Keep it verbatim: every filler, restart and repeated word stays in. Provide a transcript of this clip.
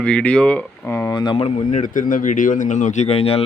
Video നമ്മൾ മുന്നെടുത്തിരുന്ന video നിങ്ങൾ നോക്കിക്കഴിഞ്ഞാൽ.